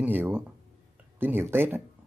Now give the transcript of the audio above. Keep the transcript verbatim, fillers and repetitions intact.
Tín hiệu tín hiệu test.